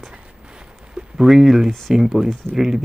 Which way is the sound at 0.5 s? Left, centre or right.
Centre.